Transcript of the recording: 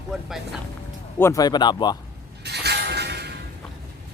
อ้วนไฟประดับ อ้วนไฟประดับวะ